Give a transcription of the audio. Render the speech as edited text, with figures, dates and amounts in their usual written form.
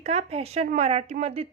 का फॅशन मराठीमध्ये.